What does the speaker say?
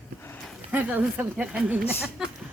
Nakausap niya kanina.